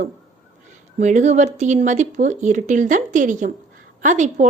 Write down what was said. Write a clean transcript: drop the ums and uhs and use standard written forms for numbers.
மெழுகுவர்த்தியின் மதிப்பு இருட்டில்தான் தெரியும். அதை.